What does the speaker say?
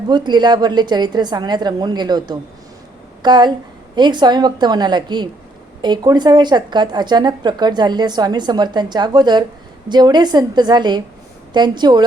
अद्भुत लीलाभरले चरित्र सांगण्यात रंगून गेलो होतो. काल एक स्वामीभक्त म्हणाला की 19व्या शतकात अचानक प्रकट झालेल्या स्वामी समर्थांच्या अगोदर जेवढे संत झाले त्यांची ओळख.